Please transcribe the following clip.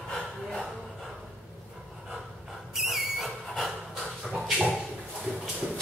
(no speech)